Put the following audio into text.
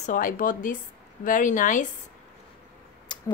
So I bought this very nice.